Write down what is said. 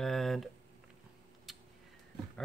And